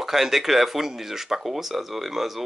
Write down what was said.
Keinen Deckel erfunden, diese Spackos, also immer so.